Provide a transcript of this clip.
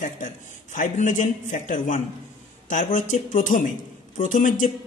Factor, fibrinogen factor 1। তারপর হচ্ছে প্রথমের যে